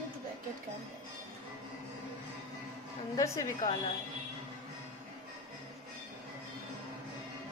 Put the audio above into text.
तो पैकेट का अंदर से भी काला है।